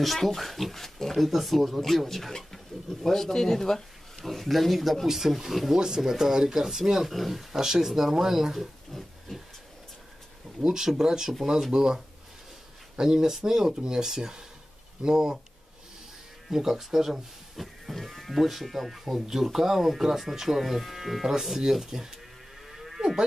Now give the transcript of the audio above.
Штук это сложно, девочка. Поэтому 4-2. Для них, допустим, 8 это рекордсмен, а 6 нормально. Лучше брать, чтобы у нас было... Они мясные вот у меня все, но, ну как скажем, больше там вот дюрка, вон красно-черной расцветки. Ну,